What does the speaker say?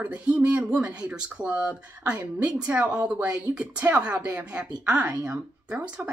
Of the He-Man Woman Haters Club. I am MGTOW all the way. You can tell how damn happy I am. They're always talking about